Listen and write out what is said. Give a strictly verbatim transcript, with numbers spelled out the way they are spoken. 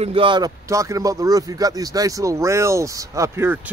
Got, talking about the roof, you've got these nice little rails up here too.